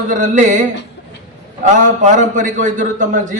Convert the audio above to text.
ಅದರಲ್ಲಿ ಆ ಪಾರಂಪರಿಕ ವೈದ್ಯರು ತಮ್ಮ ಜೀವ.